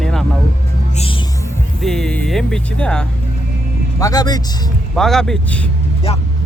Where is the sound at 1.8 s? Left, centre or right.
Centre.